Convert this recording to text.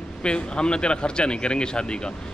पे हम ना तेरा खर्चा नहीं करेंगे शादी का।